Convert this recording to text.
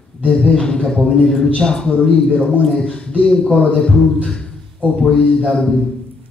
De veșnică pomenire lucea fărul limbii române, dincolo de Prut, o poezie de-a.